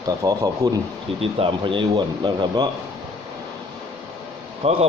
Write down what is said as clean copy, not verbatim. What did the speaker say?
ก็ขอขอบคุณที่ติดตามพ่อใหญ่อ้วนนะครับเนาะ ขอขอบ